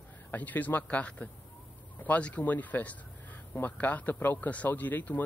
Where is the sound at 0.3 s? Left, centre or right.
Left.